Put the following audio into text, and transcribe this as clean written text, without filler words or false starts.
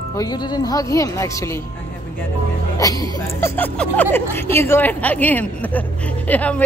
Oh, you didn't hug him, actually. I haven't got up there hug anybody. You go and hug him. Yeah.